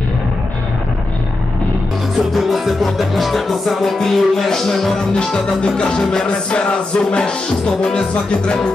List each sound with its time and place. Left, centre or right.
2.1 s music: centre
5.1 s music: left